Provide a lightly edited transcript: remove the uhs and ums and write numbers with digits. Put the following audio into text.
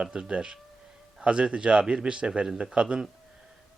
Der. Hazreti Cabir bir seferinde kadın